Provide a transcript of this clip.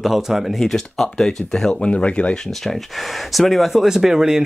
The whole time, and he just updated the hilt when the regulations changed. So anyway, I thought this would be a really